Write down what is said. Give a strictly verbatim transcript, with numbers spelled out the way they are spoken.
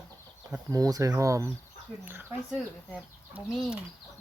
ผัดหมูใส่หอม ขึ้นไปซื้อแต่บ่มี